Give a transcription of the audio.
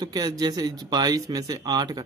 तो क्या जैसे 22 में से 8।